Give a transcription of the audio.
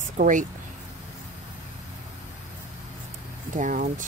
Scrape down.